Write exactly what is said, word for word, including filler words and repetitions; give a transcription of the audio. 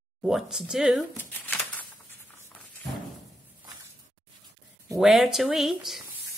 What to do, where to eat.